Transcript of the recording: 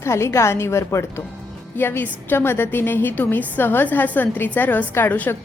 खाली गाळणीवर पडतो. या विस्कच्या मदतीनेही तुम्ही सहज हा संत्रीचा रस काढू शकता.